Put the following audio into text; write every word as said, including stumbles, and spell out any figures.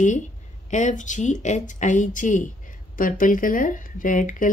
F G H I J, purple colour, red colour.